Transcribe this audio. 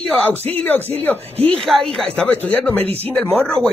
Auxilio, auxilio, hija, hija. Estaba estudiando medicina el morro, güey.